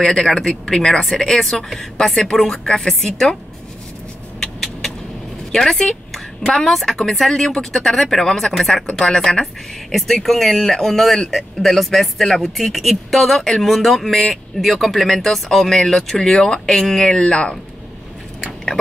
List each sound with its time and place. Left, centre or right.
0.0 s a woman's voice: centre
4.4 s vehicle: centre
5.6 s a woman's voice: centre
16.3 s speech: left